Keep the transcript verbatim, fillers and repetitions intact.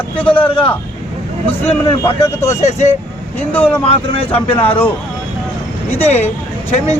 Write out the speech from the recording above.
పర్టికులర్గా ముస్లింలను పక్కకు తోసేసి హిందువులు మాత్రమే చంపినారు. ఇది క్షమించ.